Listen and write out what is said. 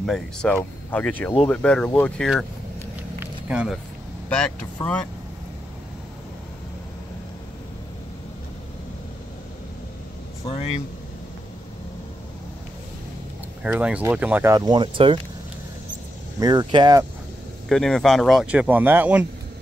Me. So I'll get you a little bit better look here, kind of back to front. Frame. Everything's looking like I'd want it to. Mirror cap. Couldn't even find a rock chip on that one.